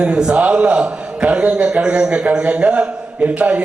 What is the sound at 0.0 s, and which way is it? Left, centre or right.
A man's voice, centre.